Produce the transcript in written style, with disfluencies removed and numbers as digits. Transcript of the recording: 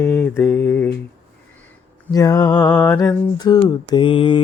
ഞാനെന്തു.